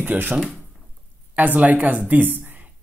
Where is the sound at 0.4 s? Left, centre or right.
Centre.